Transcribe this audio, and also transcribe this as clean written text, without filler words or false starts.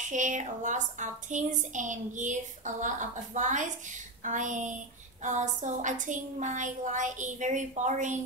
Share a lot of things and give a lot of advice. So I think my life is very boring.